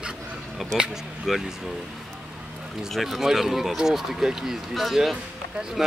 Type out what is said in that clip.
А бабушку Галей звала. Не знаю, как вторую Смотрите, они бабушку. Толстые какие здесь, а.